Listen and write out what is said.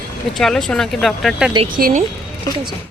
তো চলো সোনাকে ডক্টরটা দেখিয়ে নিই, ঠিক আছে।